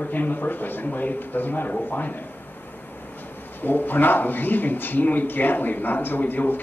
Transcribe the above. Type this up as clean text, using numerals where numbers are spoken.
Came in the first place. Anyway, it doesn't matter. We'll find him. Well, we're not leaving, Dean. We can't leave. Not until we deal with